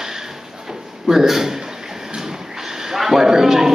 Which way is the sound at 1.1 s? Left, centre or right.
Centre.